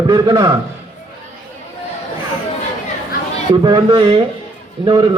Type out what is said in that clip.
எப்படி இருக்கணும்? இப்ப வந்து இன்னும் ஒரு